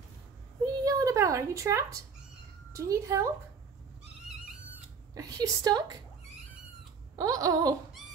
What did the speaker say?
What are you yelling about? Are you trapped? Do you need help? Are you stuck? Uh-oh.